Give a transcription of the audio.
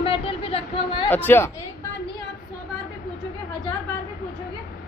Metal भी रखा हुआ है। अच्छा। एक बार नहीं, आप 100 बार भी पूछोगे, 1000 बार भी पूछोगे।